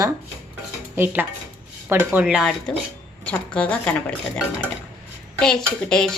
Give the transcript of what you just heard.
ఇట్లా పొడి పొడిలాడుతూ చక్కగా కనపడుతుంది అన్నమాట. టేస్ట్కి టేస్ట్.